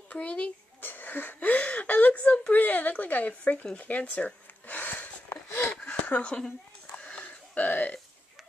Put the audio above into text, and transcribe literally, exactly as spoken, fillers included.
Pretty. I look so pretty. I look like I have freaking cancer. um, but.